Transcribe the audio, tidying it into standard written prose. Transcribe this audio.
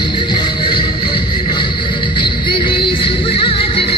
इतनी सुबह।